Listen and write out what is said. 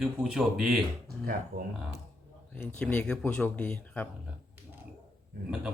คือผู้โชคดี ครับผม อ้าว เห็นคลิปนี้คือผู้โชคดีนะครับ มันต้อง